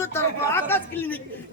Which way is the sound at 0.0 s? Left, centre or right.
Centre.